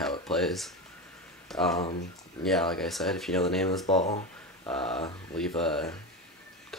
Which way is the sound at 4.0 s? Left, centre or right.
Left.